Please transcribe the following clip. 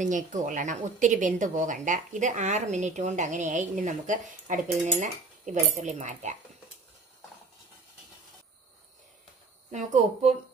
ഞെക്ക് കൊള്ളണം, ഒത്തിരി വെന്ത് പോകണ്ട. ഇത് 6 മിനിറ്റ് കൊണ്ട് അങ്ങനെയായി. ഇനി നമുക്ക് അടുപ്പിൽ നിന്ന് ഈ വെളുത്തുള്ളി മാറ്റാം. നമുക്ക് ഉപ്പും